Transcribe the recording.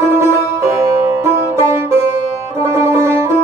(no speech)